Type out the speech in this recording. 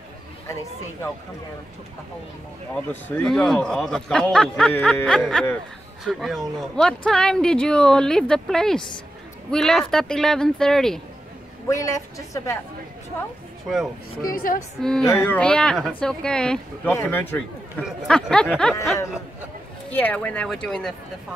And this seagull come down and took the whole lot. Oh, the seagull. Oh, the gulls. Yeah. Took the whole lot. What time did you leave the place? We left at 11:30. We left just about 12. 12. Excuse us. Yeah, you're right. Yeah, it's okay. Documentary. Yeah, when they were doing the